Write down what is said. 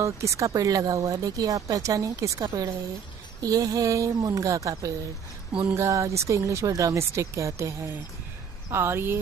किसका पेड़ लगा हुआ है, देखिए आप पहचानिए किसका पेड़ है। ये है मुनगा का पेड़, मुनगा जिसको इंग्लिश में ड्रमस्टिक कहते हैं। और ये।